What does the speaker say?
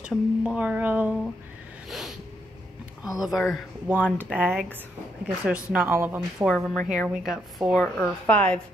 Tomorrow. All of our wand bags. I guess there's not all of them. 4 of them are here. We got 4 or 5.